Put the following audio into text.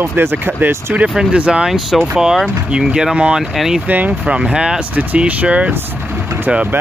There's two different designs so far. You can get them on anything from hats to t-shirts to